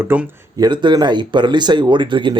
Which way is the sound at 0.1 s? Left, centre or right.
Right.